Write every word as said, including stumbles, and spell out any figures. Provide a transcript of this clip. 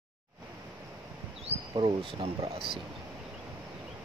Perlu senang beraksi.